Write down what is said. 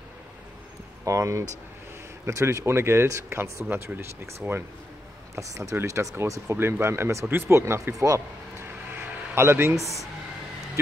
Und natürlich ohne Geld kannst du natürlich nichts holen. Das ist natürlich das große Problem beim MSV Duisburg nach wie vor. Allerdings